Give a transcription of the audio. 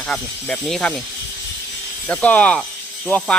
ครับแบบนี้ครับนี่ แล้วก็ตัวฝา